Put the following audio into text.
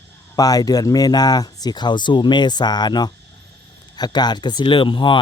ปลายเดือนเมนาสิเข้าสู่เมษาเนาะ อากาศก็สิเริ่มร้อน